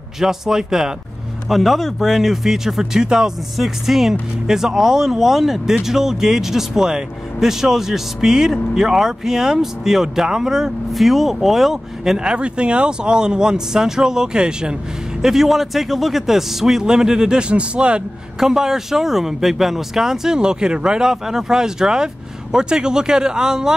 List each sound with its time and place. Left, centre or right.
0.2 s speech: centre
12.4 s speech: right
15.2 s speech: centre; by 18.0 s right
18.4 s speech: centre